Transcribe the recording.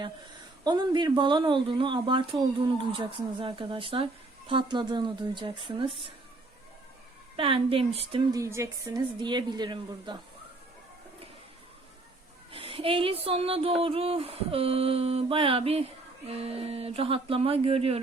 Onun bir balon olduğunu, abartı olduğunu duyacaksınız arkadaşlar. Patladığını duyacaksınız. Ben demiştim diyeceksiniz diyebilirim burada. Eylül sonuna doğru bayağı bir rahatlama görüyorum.